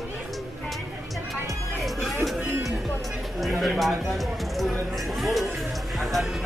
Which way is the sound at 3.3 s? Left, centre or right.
Centre.